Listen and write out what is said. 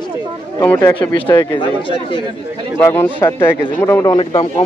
Tomato 120 টাকা KG, বাগুন 60 টাকা কেজি। মোটামুটি অনেক দাম কম।